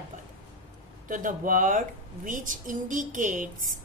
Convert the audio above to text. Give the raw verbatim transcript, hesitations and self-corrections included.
તો the word which indicates.